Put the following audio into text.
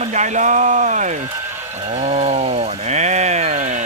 ใหญ่เลย โอ้แน่